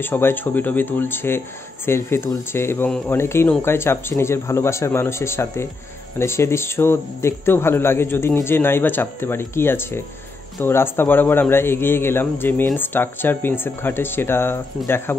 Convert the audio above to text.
সবাই ছবি টবি তুলছে, সেলফি তুলছে এবং অনেকেই নৌকায় চাপছে নিজের ভালোবাসার মানুষের সাথে। মানে সে দৃশ্য দেখতেও ভালো লাগে, যদি নিজে নাই বা চাপতে পারি কি আছে। তো রাস্তা বরাবর আমরা এগিয়ে গেলাম, যে মেন স্ট্রাকচার প্রিন্সেপ ঘাটের সেটা দেখাবো।